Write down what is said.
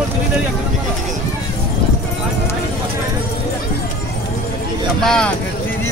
అమ్మా.